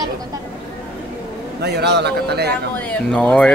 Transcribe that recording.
No ha llorado la Cataleya. No,